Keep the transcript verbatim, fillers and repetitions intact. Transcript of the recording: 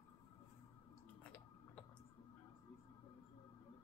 Uh, the like past A C commercial. I don't.